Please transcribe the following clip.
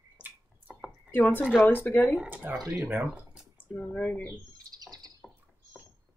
Do you want some Jolly Spaghetti? After you, ma'am. Alrighty.